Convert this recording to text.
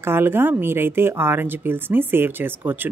రకాలుగా మీరైతే orange పీల్స్ని save చేసుకోవచ్చు.